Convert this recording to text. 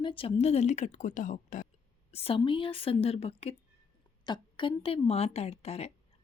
ಚಂದದಲ್ಲಿ ಕಟ್ಕೋತಾ ಹೋಗ್ತಾರೆ. ಸಮಯ ಸಂದರ್ಭಕ್ಕೆ ತಕ್ಕಂತೆ ಮಾತಾಡ್ತಾರೆ.